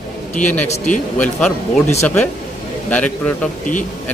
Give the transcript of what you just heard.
Tea and ex tea welfare board হিচাপে, Directorate of Tea.